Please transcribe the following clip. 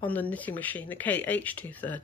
On the knitting machine, the KH230.